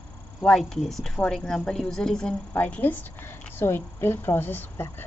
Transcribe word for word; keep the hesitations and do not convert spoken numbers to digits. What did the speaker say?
Whitelist. For example, user is in whitelist, so it will process back.